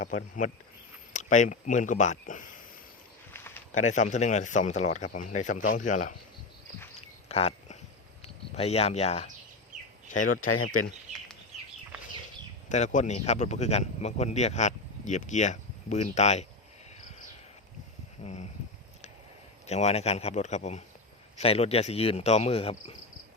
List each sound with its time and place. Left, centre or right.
0.0 s speech: left
3.3 s a sound: centre
3.8 s speech: left
7.3 s a sound: left
8.2 s speech: left
10.4 s speech: left
12.6 s speech: left
18.2 s a sound: left
19.6 s speech: left